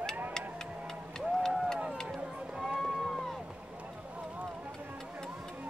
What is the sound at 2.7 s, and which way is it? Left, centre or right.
Music, centre.